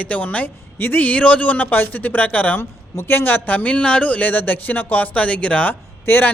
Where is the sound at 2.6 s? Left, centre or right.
Left.